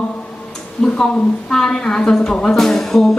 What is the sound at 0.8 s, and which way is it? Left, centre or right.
A woman's voice, centre.